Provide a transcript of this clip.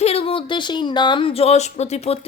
মধ্যে সেই নাম যশ প্রতিপত্তি।